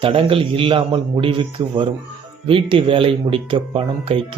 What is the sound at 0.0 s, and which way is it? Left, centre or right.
Speech, right.